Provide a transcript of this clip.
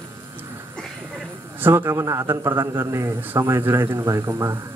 शुभकामना आदान प्रदान गर्ने समय जुराइदिनु भएकोमा।